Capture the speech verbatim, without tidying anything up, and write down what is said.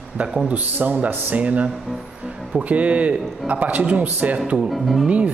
Da condução da cena, porque a partir de um certo nível